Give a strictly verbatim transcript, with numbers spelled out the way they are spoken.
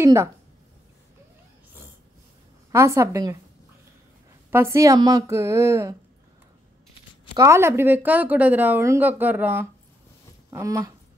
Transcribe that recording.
இந்தா, ஆ சாப்பிடுங்க. பசி அம்மாக்கு. கால் அப்படி வைக்காத கூடாதுடா, ஒழுங்கா உட்கார்றா அம்மா.